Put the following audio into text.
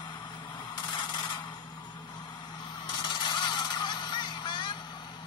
(no speech)